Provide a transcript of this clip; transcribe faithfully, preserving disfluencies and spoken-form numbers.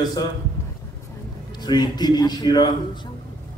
Sri T D Shira.